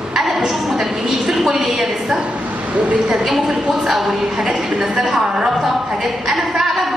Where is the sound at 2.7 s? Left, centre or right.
Right.